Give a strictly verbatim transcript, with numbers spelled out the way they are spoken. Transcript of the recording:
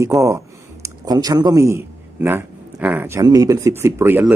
ก็ ของฉันก็มีนะอ่าฉันมีเป็นสิบสิบเหรียญเลย